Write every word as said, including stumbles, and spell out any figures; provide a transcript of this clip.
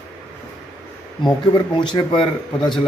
मौके पर पहुंचने पर पता चला।